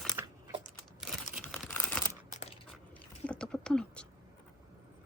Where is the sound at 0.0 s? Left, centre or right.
Centre.